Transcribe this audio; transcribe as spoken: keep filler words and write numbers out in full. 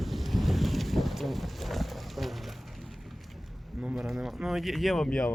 Номера нема. Ну, є, є в об'явах.